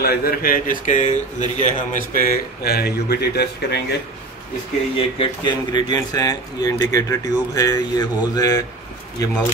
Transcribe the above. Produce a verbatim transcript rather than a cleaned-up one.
Analyser है जिसके ज़रिए हम इस पर यूबीटी टेस्ट करेंगे। इसके ये किट के इंग्रेडिएंट्स हैं, ये इंडिकेटर ट्यूब है, ये होज़ है, ये माउथ।